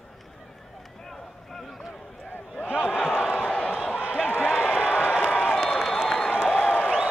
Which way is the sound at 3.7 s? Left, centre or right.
Right.